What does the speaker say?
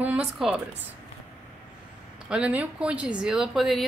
Umas cobras. Olha, nem o KondZilla poderia